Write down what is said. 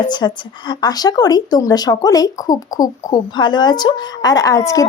আচ্ছা, আশা করি তোমরা সকলেই খুব খুব খুব ভালো আছো। আর আজকে